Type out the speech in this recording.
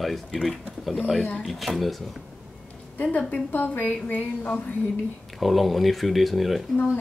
Eyes, the eyes itchiness. Then the pimple very, very long already. How long? Only a few days only, right? No.